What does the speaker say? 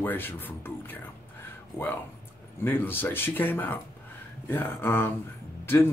From boot camp. Well, needless to say, she came out. Yeah, didn't.